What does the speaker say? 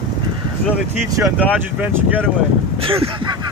This is how they teach you on Dodge Adventure Getaway.